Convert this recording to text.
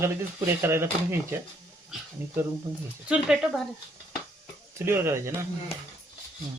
लगेच पुऱ्या करायला पण घ्यायच्या आणि करून पण घ्यायच्या. चूल पेटो भारी. चुलीवर करायच्या ना.